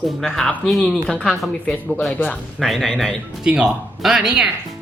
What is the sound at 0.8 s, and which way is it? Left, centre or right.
Speech, centre.